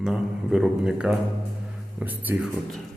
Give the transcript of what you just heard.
На виробника ось цих от.